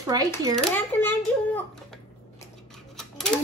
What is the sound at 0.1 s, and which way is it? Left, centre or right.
Speech, centre.